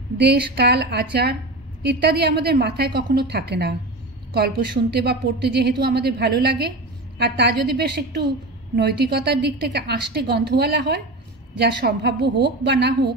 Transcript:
দেশ, কাল, আচার ইত্যাদি আমাদের মাথায় কখনো থাকে না। গল্প শুনতে বা পড়তে যেহেতু আমাদের ভালো লাগে, আর তা যদি বেশ একটু নৈতিকতার দিক থেকে আষ্টে গন্ধওয়ালা হয়, যা সম্ভাব্য হোক বা না হোক।